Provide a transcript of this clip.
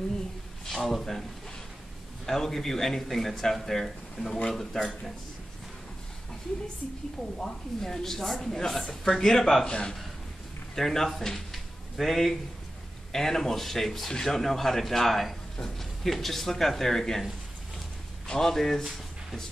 Me. All of them. I will give you anything that's out there in the world of darkness. I think I see people walking there in the darkness. No, forget about them. They're nothing. Vague animal shapes who don't know how to die. Here, just look out there again. All it is is